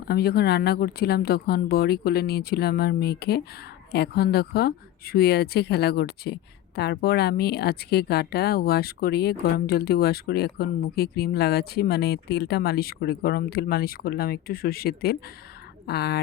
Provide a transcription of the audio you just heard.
আমি যখন রান্না করছিলাম তখন বরই কোলে নিয়েছিল আমার মেয়েকে। এখন দেখো শুয়ে আছে, খেলা করছে। তারপর আমি আজকে গাটা ওয়াশ করিয়ে, গরম জল দিয়ে ওয়াশ করিয়ে এখন মুখে ক্রিম লাগাচ্ছি, মানে তেলটা মালিশ করে, গরম তেল মালিশ করলাম একটু সর্ষের তেল। আর।